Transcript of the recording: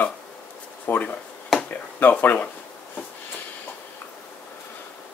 No, 45. Yeah. No, 41.